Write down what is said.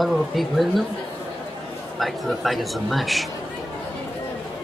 A lot of people in them? Back for the faggots and mash.